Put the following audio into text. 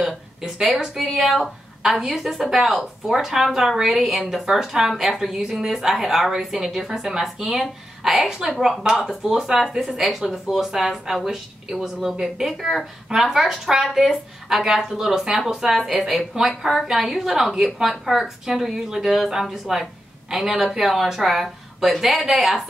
This favorites video. I've used this about 4 times already, and the first time after using this, I had already seen a difference in my skin. I actually bought the full size. This is actually the full size. I wish it was a little bit bigger. When I first tried this, I got the little sample size as a point perk, and I usually don't get point perks. Kendra usually does. I'm just like, ain't nothing up here I want to try. But that day I